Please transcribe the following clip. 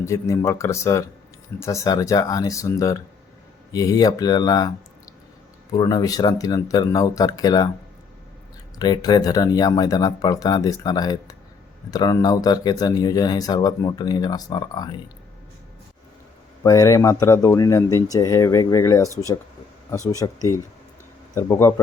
Ranjit Nimbalkar sir यांचा सर्जा आणि सुंदर हेही आपल्याला पूर्ण विश्रांतीनंतर 9 तारखेला रेठरे धरण या मैदानात पळताना दिसणार आहेत. मित्रांनो, 9 तारखेचं नियोजन हे सर्वात मोठं नियोजन असणार आहे. पैरे मात्र दोन्ही नंदींचे हे वेगवेगळे असू शकतील. तर बघू.